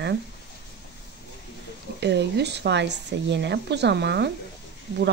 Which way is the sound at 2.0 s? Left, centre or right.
Right.